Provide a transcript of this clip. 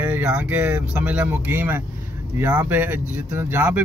यहाँ के समझ लें मुकीम है। यहाँ पे जितना जहाँ पे।